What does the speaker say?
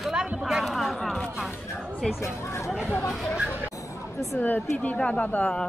好，谢谢。这是地地道道的。